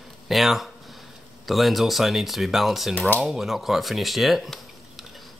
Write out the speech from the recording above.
Now, the lens also needs to be balanced in roll. We're not quite finished yet.